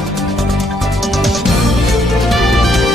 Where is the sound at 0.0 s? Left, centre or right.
Centre.